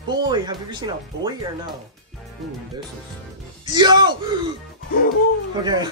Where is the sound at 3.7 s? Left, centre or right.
Centre.